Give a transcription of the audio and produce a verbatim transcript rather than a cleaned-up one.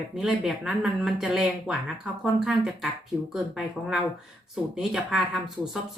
แบบนี้เลยแบบนั้นมันมันจะแรงกว่านะคะค่อนข้างจะกัดผิวเกินไปของเรา สูตรนี้จะพาทำสูตร